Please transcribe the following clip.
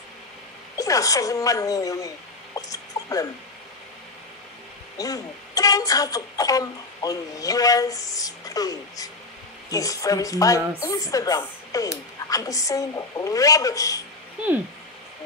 Ị na-asọzi mmadụ niile oyi. What's the problem? You don't have to come on your page, his verified Nonsense. Instagram page, and be saying rubbish.